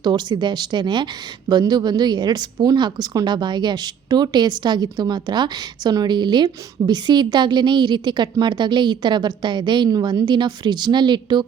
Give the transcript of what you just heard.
ತೋರಿಸಿದ್ದೆ ಅಷ್ಟೇ. ಬಂದು ಬಂದು 2 ಸ್ಪೂನ್ ಹಾಕಿಸ್ಕೊಂಡ ಬಾಯಿಗೆ, ಅಷ್ಟು ಟೇಸ್ಟ್ ಆಗಿತ್ತು ಮಾತ್ರ. ಸೊ ನೋಡಿ, ಇಲ್ಲಿ ಬಿಸಿ ಇದ್ದಾಗಲೇ ಈ ರೀತಿ ಕಟ್ ಮಾಡಿದಾಗಲೇ ಈ ಥರ ಬರ್ತಾ ಇದೆ. ಇನ್ನು ಒಂದಿನ ಫ್ರಿಜ್ನಲ್ಲಿಟ್ಟು.